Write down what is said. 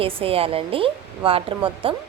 వేసేయాలండి. Water మొత్తం.